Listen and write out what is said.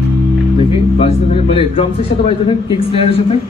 দেখি বাজতে থাকে, মানে ড্রামসের সাথে বাজতে থাকে, কিক স্নেয়ারের সাথে।